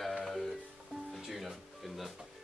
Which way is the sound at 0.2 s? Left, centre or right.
Centre.